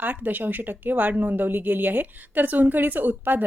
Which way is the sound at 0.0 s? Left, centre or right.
Right.